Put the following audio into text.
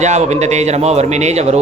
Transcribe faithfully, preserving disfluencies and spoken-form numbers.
విందతే చ నమో వర్మిణే చ.